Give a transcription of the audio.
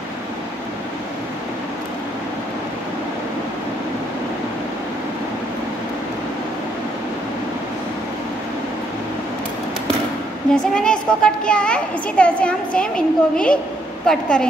जैसे मैंने इसको कट किया है इसी तरह से हम सेम इनको भी कट करें।